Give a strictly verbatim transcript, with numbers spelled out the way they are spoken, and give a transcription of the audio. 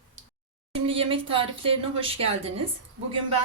Şimdi yemek tariflerine hoş geldiniz. Bugün ben